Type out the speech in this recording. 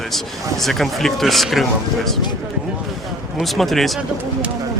То есть из-за конфликта с Крымом. То есть, ну, будем смотреть.